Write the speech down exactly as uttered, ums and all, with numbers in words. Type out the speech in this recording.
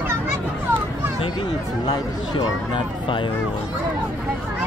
Maybe it's light show, not fireworks.